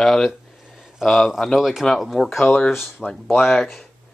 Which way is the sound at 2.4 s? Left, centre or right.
Centre.